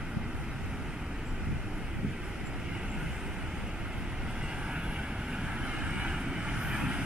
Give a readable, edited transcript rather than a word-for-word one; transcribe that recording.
(no speech)